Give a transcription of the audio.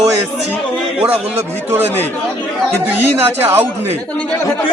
এসছি, ওরা বললো ভিতরে নেই, কিন্তু ইন আছে, আউট নেই।